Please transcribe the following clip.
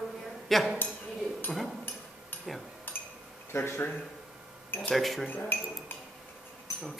Yeah. You do? Mm-hmm. Yeah. Texturing? Texturing.